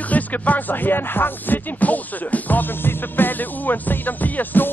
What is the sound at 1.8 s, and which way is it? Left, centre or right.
Music, left.